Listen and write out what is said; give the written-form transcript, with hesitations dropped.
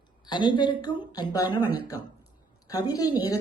அனைவருக்கும் அன்பான வணக்கம். கவிதை நேர.